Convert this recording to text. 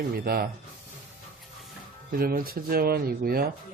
입니다. 이름은 최재원이고요.